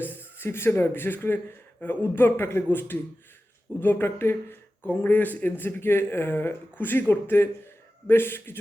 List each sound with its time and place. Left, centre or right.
0.0 s speech: left